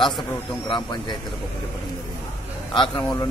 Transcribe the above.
రాష్ట్ర ప్రభుత్వం గ్రామ పంచాయతీలకు అప్పచెప్పడం జరిగింది. ఆ క్రమంలో.